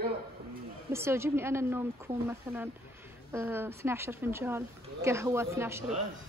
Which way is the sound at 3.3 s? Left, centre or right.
Centre.